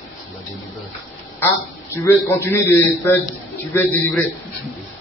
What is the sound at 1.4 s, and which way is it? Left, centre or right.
A woman's voice, centre.